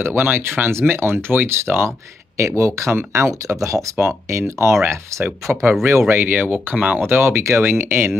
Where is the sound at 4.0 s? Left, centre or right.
Right.